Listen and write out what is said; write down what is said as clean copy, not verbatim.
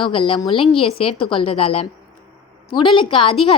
உணவுகளில் முள்ளங்கியை சேர்த்து கொள்றதால உடலுக்கு அதிக